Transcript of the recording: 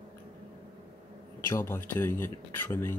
Job I'm doing at trimming.